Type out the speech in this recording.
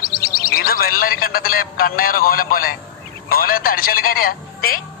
ഇത് വെള്ളരിക്കണ്ടത്തിലെ കണ്ണേറ് കോലം പോലെ. കോലത്തെ അടിച്ചളിക്കാരിയാ. ദേ,